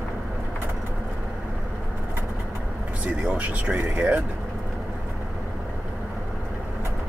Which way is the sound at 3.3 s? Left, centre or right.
Centre.